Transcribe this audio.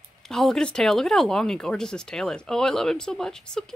Oh, look at his tail. Look at how long and gorgeous his tail is. Oh, I love him so much. He's so cute.